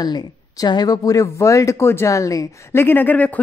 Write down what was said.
लें, चाहे वो पूरे वर्ल्ड को जान लें, लेकिन अगर वे खुद